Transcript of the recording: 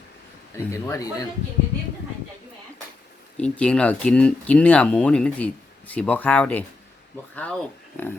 อันนี้เห็นว่าดีเนี่ย กินกันดิบจะหายใจอยู่ไหม จริงๆแล้วกินเนื้อหมูนี่มันสิบ่คาวเด้ บ่เข้า